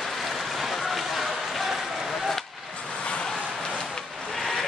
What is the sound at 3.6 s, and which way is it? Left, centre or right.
Vehicle, centre.